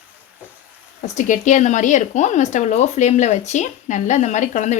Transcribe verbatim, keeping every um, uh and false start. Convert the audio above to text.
First கெட்டியாக இந்த மாதிரியே இருக்கும். நம்ம ஸ்டவ் லோ ஃப்ளேமில் வச்சு நல்லா இந்த மாதிரி கலந்து.